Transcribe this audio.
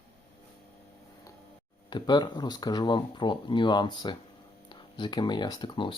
Тепер розкажу вам про нюанси, з якими я стикнувся.